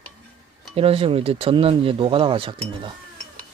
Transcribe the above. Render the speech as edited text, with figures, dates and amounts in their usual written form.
이런 식으로 이제 젓는 이제 노가다가 시작됩니다.